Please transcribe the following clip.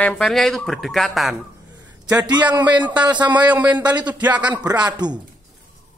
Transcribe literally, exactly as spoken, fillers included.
Nempelnya itu berdekatan. Jadi yang mental sama yang mental itu dia akan beradu.